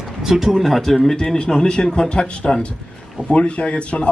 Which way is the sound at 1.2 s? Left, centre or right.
Centre.